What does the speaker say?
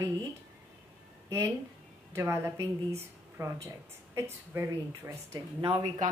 Lead in developing these projects. It's very interesting. Now we come